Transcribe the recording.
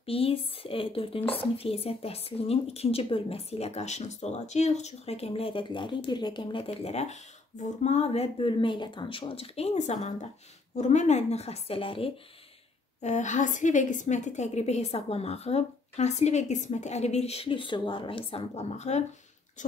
Biz 4-cü sinif riyaziyyat dərsliyinin ikinci bölməsi ilə qarşınızda olacağıq. Çox rəqəmli ədədləri bir rəqəmli ədədlərə vurma və bölmə ilə tanış olacağıq. Eyni zamanda vurma əməlinin xassələri, hasili və qisməti təqribi hesablamağı, hasili və qisməti əlverişli üsullarla hesablamağı, çox